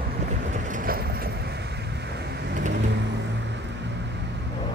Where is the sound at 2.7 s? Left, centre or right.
Right.